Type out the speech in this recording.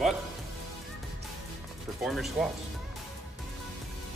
But perform your squats.